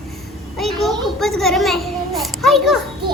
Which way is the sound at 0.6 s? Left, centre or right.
Centre.